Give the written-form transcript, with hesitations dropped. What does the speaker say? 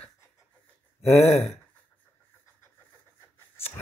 إيه.